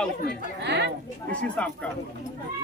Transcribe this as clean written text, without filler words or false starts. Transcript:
उसमें इसी सांप का।